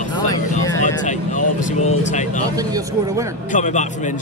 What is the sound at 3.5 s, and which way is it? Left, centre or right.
Speech, centre.